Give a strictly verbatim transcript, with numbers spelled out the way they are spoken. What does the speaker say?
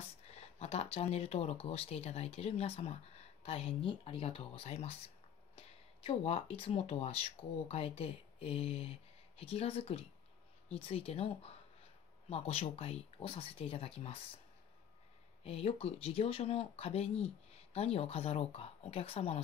また、チャンネル登録をしていただいている皆様、大変にありがとうございます。今日はいつもとは趣向を変えて、えー、壁画作りについての、まあ、ご紹介をさせていただきます。えー、よく事業所の壁に何を飾ろうか、お客様の